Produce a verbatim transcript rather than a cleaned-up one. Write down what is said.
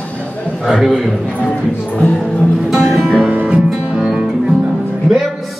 All right, here we go. Mary.